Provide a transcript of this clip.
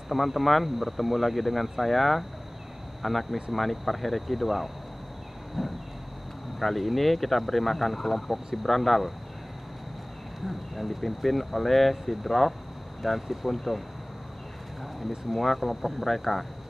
Teman-teman, bertemu lagi dengan saya, anak misi Manik Parhereki Duau. Kali ini kita beri makan kelompok si Brandal yang dipimpin oleh si Drok dan si Puntung. Ini semua kelompok mereka.